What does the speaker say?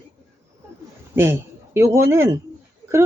네, 요거는.